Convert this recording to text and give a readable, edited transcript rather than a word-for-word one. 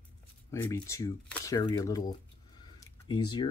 Maybe to carry a little easier.